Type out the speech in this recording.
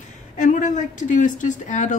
And what I like to do is just add a